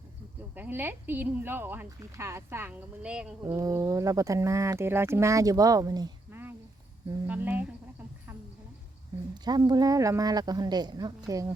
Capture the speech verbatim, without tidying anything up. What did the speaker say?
อยู่กันให้เละตีนล่อหันสีขาสั่งกับมือแรง โอ้เราบ่ทันมาติเราสิมาอยู่บ่มื้อนี้ มาอยู่ อืม ตอนแรกมันก็คำคำๆแล้ว อืมค่ำพุ่นแล้วเรามาแล้วก็ฮอนเดะเนาะแข่ง